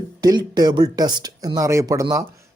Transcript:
Tilt table test എന്നറിയപ്പെടുന്ന.